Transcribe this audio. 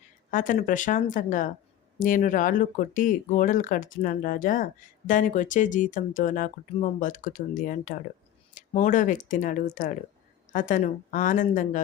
అతను ప్రశాంతంగా, నేను రాళ్ళు కొట్టి గోడలు కడుతున్నాను రాజా, దానికి వచ్చే జీతంతో నా కుటుంబం బతుకుతుంది అంటాడు. మూడో వ్యక్తిని అడుగుతాడు. అతను ఆనందంగా.